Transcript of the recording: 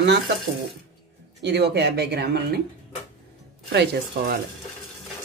అనాస పువ్వు ఇది ఒక 50 గ్రాములని ఫ్రై చేసుకోవాలి.